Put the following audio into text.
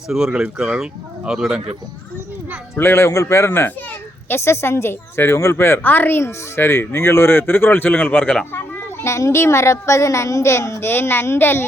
சிறுவர்கள் இருக்கிறார்கள், அவர்களிடம் கேட்போம். பிள்ளைகளை, உங்கள் பேர் என்ன? S S Sanjay. சரி, உங்கள் பெயர்? ஆர் ரீனுஸ். சரி, நீங்கள் ஒரு திருக்குறள் சொல்லுங்கள் பார்க்கலாம். நன்றி மறப்பது நன்றென்று நன்றல்ல.